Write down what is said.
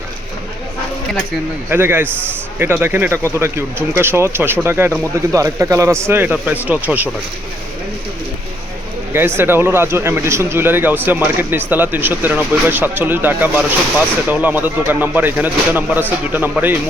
এই যে গাইস, এটা দেখেন, এটা কতটা কিউট, ঝুমকা সহ 600 টাকা। এটার মধ্যে কিন্তু আরেকটা কালার আছে, এটার প্রাইসটাও 600 টাকা। গাইস, এটা হলো Raju imitation jewellery, Gausia market, নিচতলা, 393/47, ঢাকা 1205। এটা হলো আমাদের দোকান নাম্বার। এখানে দুইটা নাম্বার আছে, দুইটা নাম্বারে ইমো।